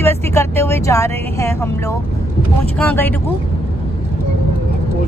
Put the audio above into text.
मस्ती करते हुए जा रहे हैं हम लोग। पहुंच कहाँ गई डुगू?